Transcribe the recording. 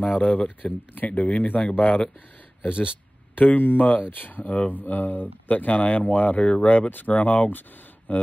Out of it, can't do anything about it. There's just too much of that kind of animal out here. Rabbits, groundhogs.